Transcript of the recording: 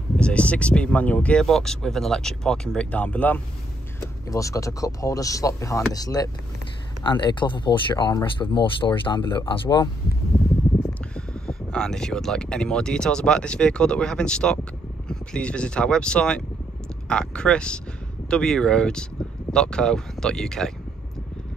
There's a 6-speed manual gearbox with an electric parking brake down below. You've also got a cup holder slot behind this lip and a cloth upholstery armrest with more storage down below as well. And if you would like any more details about this vehicle that we have in stock, please visit our website at chriswrhodes.co.uk.